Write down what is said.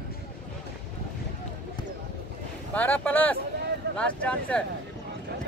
12 plus last chance है।